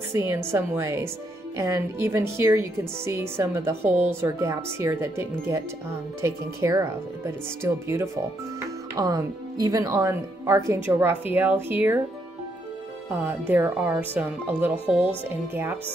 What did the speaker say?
See in some ways. And even here you can see some of the holes or gaps here that didn't get taken care of, but it's still beautiful. Even on Archangel Raphael here, there are some little holes and gaps.